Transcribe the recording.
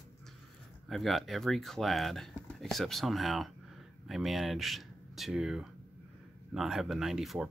I've got every clad, except somehow I managed to not have the 94